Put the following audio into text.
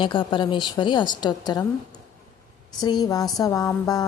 Kanyaka Parameshwari Ashtottaram. Shri Vasavamba.